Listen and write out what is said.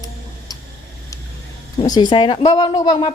สีใส่เนาะบ่บังดูบังมา